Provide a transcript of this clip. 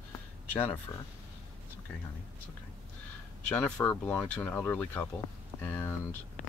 Jennifer, it's okay, honey, it's okay. Jennifer belonged to an elderly couple, and